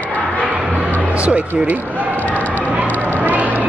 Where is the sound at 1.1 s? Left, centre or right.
Right.